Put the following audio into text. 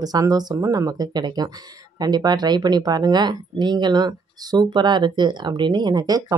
சந்தோஷமும் நமக்கு கிடைக்கும். கண்டிப்பாக ட்ரை பண்ணி பாருங்கள். நீங்களும் சூப்பராக இருக்குது அப்படின்னு எனக்கு.